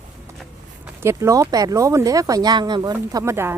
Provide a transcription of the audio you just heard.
7 โล8 โลบนเด้อข่อยย่างอะบนธรรมดา